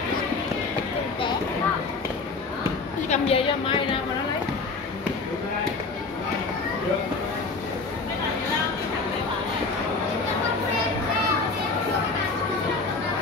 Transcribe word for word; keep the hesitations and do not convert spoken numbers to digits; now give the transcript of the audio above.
Chỉ cầm về cho mai ra mà nó lấy.